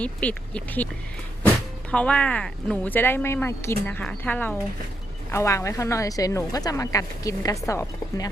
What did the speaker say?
นี้ปิดอีกที เพราะว่าหนูจะได้ไม่มากินนะคะ ถ้าเรา เอาวางไว้ข้างนอกเฉยๆหนูก็จะมากัดกินกระสอบเนี่ย